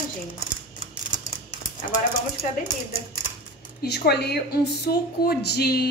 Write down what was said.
Agora vamos pra bebida. Escolhi um suco de